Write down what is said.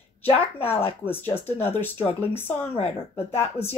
Jack Malik was just another struggling songwriter, but that was